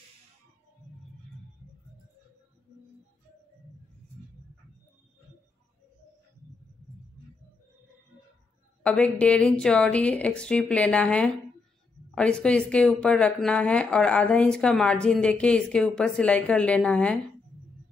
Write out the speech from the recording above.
अब एक 1.5 इंच चौड़ी एक स्ट्रिप लेना है और इसको इसके ऊपर रखना है और आधा इंच का मार्जिन देके इसके ऊपर सिलाई कर लेना है।